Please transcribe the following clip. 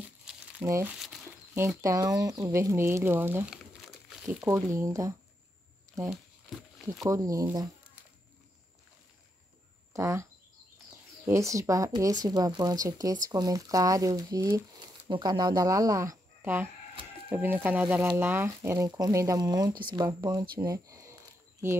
Né? Então, o vermelho, olha, que cor linda, né? Que cor linda, tá? Esse barbante aqui, esse comentário eu vi no canal da Lala, tá? Eu vi no canal da Lala, ela encomenda muito esse barbante, né? E